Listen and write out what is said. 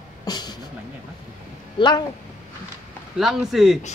Lấp lánh đẹp lắm. Lăng. Lăng xì.